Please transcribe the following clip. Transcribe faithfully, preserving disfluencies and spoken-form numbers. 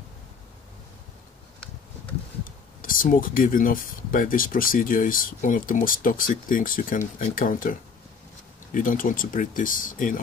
The smoke given off by this procedure is one of the most toxic things you can encounter. You don't want to breathe this in.